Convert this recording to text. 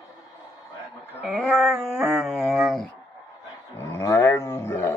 Ladd McConkey.